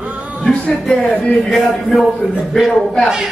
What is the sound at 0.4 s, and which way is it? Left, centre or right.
Music, left.